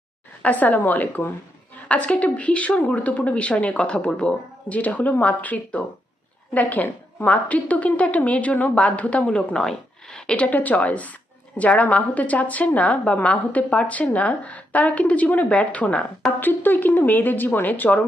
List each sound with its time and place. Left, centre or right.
0.4 s a woman's voice: left